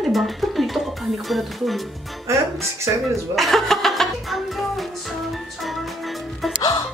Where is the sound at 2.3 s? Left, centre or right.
Right.